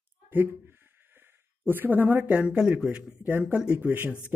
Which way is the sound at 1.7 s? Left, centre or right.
Right.